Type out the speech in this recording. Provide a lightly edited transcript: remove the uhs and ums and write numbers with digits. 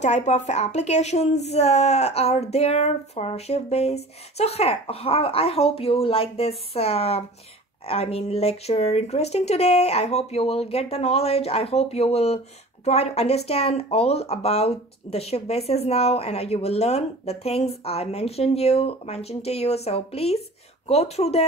Type of applications are there for Schiff base. So I hope you like this lecture interesting today. I hope you will get the knowledge. I hope you will try to understand all about the Schiff bases now, and you will learn the things I mentioned to you. So please go through them.